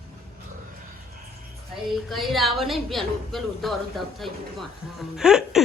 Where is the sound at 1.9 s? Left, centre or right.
Centre.